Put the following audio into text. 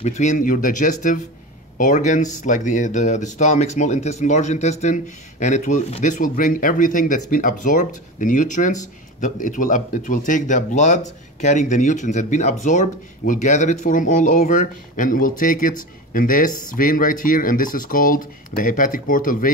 Between your digestive organs like the stomach, small intestine, large intestine, and this will bring everything that's been absorbed, the nutrients. It will take the blood carrying the nutrients that have been absorbed, will gather it from all over, and will take it in this vein right here, and this is called the hepatic portal vein.